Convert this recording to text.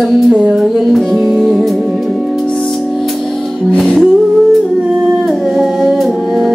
A million years. Ooh.